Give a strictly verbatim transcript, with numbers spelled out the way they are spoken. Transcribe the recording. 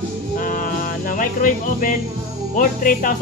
uh, na microwave oven worth three thousand.